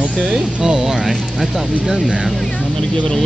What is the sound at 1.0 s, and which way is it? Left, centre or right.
Speech, centre.